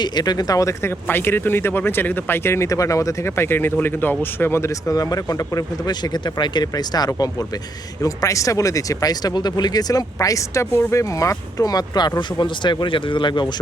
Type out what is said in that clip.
এটা কিন্তু আমাদের থেকে পাইকারি তো নিতে পারবেন, চাইলে কিন্তু পাইকারি নিতে পারেন আমাদের থেকে। পাইকারি নিতে হলে কিন্তু অবশ্যই আমাদের স্ক্রিন নাম্বারে কন্ট্যাক্ট করে ফেলতে পারেন, সেক্ষেত্রে পাইকারি প্রাইসটা আরও কম পড়বে। এবং প্রাইসটা বলে দিচ্ছি, প্রাইসটা বলতে ভুলে গিয়েছিলাম, প্রাইসটা পড়বে মাত্র মাত্র 1850 টাকা করে। যাদের যাদের লাগবে অবশ্যই।